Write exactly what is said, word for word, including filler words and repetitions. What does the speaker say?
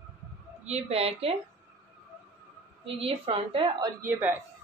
ये बैक है, ये फ्रंट है और ये बैक है।